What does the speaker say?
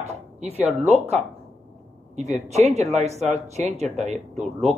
If you are low carb, if you change your lifestyle, change your diet to low